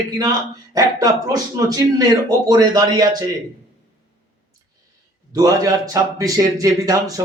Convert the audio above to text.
কিনা একটা প্রশ্ন চিহ্নের ওপরে দাঁড়িয়ে আছে। 2026-এর যে বিধানসভা।